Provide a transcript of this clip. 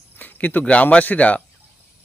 কিন্তু গ্রামবাসীরা।